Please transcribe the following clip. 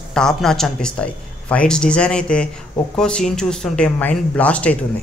Top notch అనిపిస్తాయి. Fights design అయితే ఒక్కో సీన్ చూస్తుంటే మైండ్ బ్లాస్ట్ అవుతుంది.